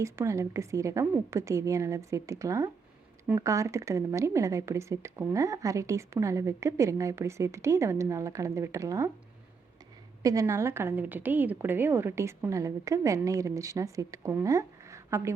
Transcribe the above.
Teaspoon அளவுக்கு சீரகம், உப்பு தேவையான அளவு சேர்த்துக்கலாம். உங்கள் காரத்துக்கு தகுந்த மாதிரி மிளகாய் பொடி சேர்த்துக்கோங்க. அரை டீஸ்பூன் அளவுக்கு பெருங்காய பொடி சேர்த்துட்டு இதை வந்து நல்லா கலந்து விட்டுறலாம். இப்போ இதை நல்லா கலந்து விட்டுட்டு இது கூடவே ஒரு டீஸ்பூன் அளவுக்கு வெண்ணெய் இருந்துச்சுன்னா சேர்த்துக்கோங்க. அப்படி